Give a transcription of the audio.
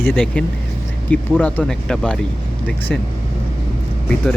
এই যে দেখেন কি পুরাতন একটা বাড়ি, দেখছেন ভিতরে।